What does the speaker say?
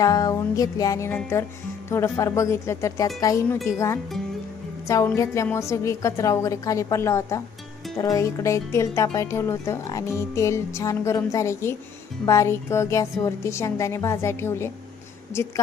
चाळून घेतले आणि नंतर थोडंफार बघितलं तर त्यात काही नव्हती घाण. चाळून घेतल्यामुळं सगळी कचरा वगैरे खाली पडला होता. तर इकडे तेल तापाय ठेवलं होतं आणि तेल छान गरम झाले की बारीक गॅसवरती शेंगदाणे भाजाय ठेवले. जितका.